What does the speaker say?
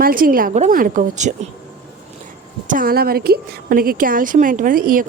Mulching లాగా కూడా వాడుకోవచ్చు. చాలా వరకు మనకి కాల్షియం అనేటువంటిది ఈ యొక్క.